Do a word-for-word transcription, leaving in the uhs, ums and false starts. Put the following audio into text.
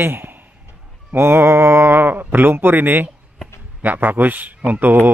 Mau berlumpur ini, nggak bagus untuk.